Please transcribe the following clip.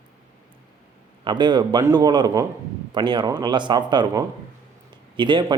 அப்படியே பன்னு போல் இருக்கும் பணியாரம், நல்லா சாஃப்டாக இருக்கும். இதே.